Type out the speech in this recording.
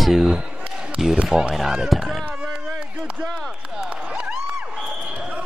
Too beautiful and out of time. Good job.